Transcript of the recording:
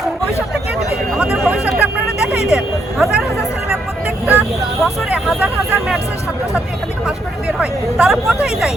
ভবিষ্যৎটা কে দেবে? আমাদের ভবিষ্যৎটা আপনারা দেখাই দেন। হাজার হাজার ছেলেমেয়ে প্রত্যেকটা বছরে হাজার হাজার ম্যাথসের ছাত্রছাত্রী এখান থেকে পাশ করে বের হয়, তারা কোথায় যায়?